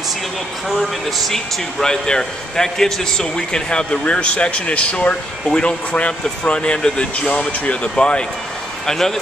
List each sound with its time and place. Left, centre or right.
1.3 s a man's voice: centre
8.8 s speech: centre